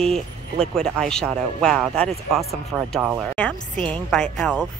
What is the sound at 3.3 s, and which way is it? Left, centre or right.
Speech, centre.